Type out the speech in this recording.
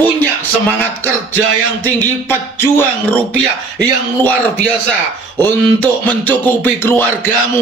Punya semangat kerja yang tinggi, pejuang rupiah yang luar biasa untuk mencukupi keluargamu.